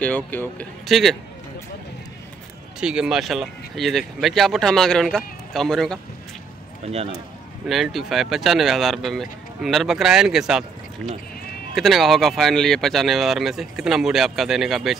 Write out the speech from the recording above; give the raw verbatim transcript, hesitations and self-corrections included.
Okay okay okay, ठीक है ठीक है, माशाल्लाह। ये देखें भाई, क्या पुट्ठा मांग रहे हैं उनका कामरियों का? पंचानवे। नाइन्टी फाइव, पचानवे हज़ार रुपये में। नर बकरा है इनके साथ? नहीं। कितने का होगा फाइनल ये पचानवे हज़ार में से? कितना मूड है आपका देने का बेच?